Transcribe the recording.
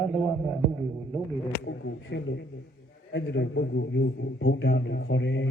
လုပ်ရမယ့်အလုပ်တွေကိုလုပ်နေတဲ့ပုဂ္ဂိုလ်ဖြစ်လို့အဲ့ဒီလိုပုဂ္ဂိုလ်မျိုးကိုဗုဒ္ဓလို့ခေါ်တယ်။